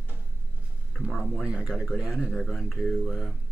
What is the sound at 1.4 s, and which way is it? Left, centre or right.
Speech, centre.